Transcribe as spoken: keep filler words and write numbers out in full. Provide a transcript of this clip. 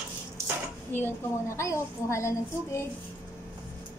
Iwan ko muna kayo. Kuha lang ng tubig.